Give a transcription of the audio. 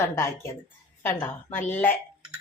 ഉണ്ടാക്കിയത് കണ്ടോ, നല്ല.